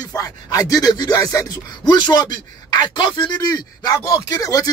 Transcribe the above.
Fine. I did a video. I said this. Which one be? I come Finidi. Now go kill it. What?